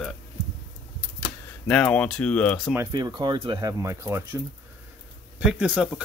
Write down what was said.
Now on to some of my favorite cards that I have in my collection. Picked this up a